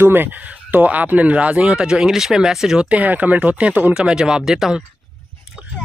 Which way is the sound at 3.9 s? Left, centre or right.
Centre.